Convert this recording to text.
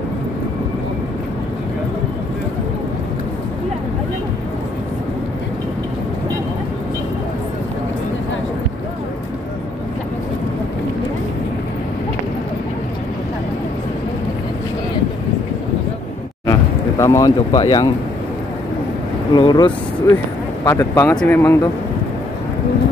Nah, kita mau coba yang lurus. Wih, padat banget sih memang tuh.